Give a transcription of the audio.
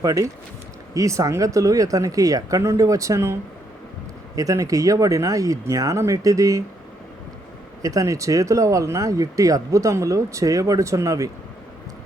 పడి, ఈ సంగతులు ఇతనికి ఎక్కడి నుండి వచ్చెను? ఇతనికి ఇయ్యబడిన ఈ జ్ఞానం ఎట్టిది? ఇతని చేతుల వలన ఇట్టి అద్భుతములు చేయబడుచున్నవి.